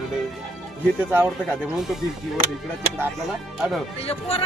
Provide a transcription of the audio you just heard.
हे त्याचं आवडतं खाद्य, म्हणून तो भिंतीवर इकडं तिकडं आपल्याला आढळतो.